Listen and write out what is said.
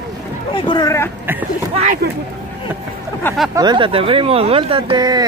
Ay, gonorrea. Ay, Suéltate, primo, suéltate.